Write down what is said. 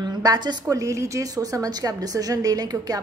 Batches को ले लीजिए, सोच समझ के आप डिसीजन ले लें, क्योंकि आप।